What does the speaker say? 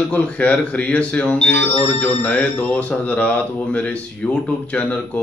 बिल्कुल खैर खैरियत से होंगे। और जो नए दोस्त हजरात वो मेरे इस यूट्यूब चैनल को।